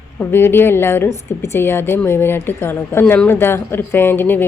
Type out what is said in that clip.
Video എല്ലാവരും skip ചെയ്യാതെ മുഴുവനായിട്ട് കാണുക. അപ്പം നമ്മളിതാ ഒരു പാൻറ്റിന്.